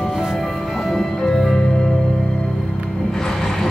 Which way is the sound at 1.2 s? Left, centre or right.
Centre.